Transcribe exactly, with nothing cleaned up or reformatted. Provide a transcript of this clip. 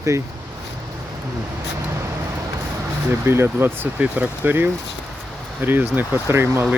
Є біля двадцяти тракторів різних отримали.